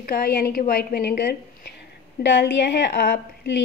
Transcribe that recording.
यानी कि white vinegar डाल दिया है। आप।